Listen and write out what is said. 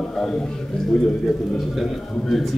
Gbogbo ilé ọdún jẹ́ pé mo ṣe.